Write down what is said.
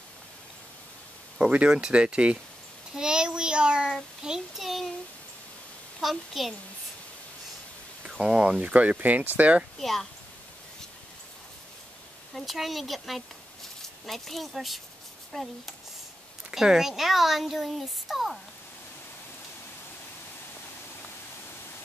What are we doing today, T? Today we are painting pumpkins. Come on, you've got your paints there? Yeah. I'm trying to get my paintbrush ready. Okay. And right now I'm doing the star.